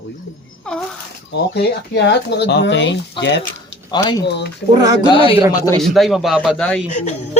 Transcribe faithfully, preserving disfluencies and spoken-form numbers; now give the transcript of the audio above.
Okay, akyat mga girls. Okay, Jeff. Ay, Oh, Uragon na Day, ang matris day, mababa day.